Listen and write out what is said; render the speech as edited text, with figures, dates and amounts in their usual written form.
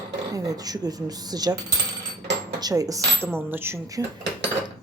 Evet, şu gözümüz sıcak. Çay ısıttım onu da çünkü.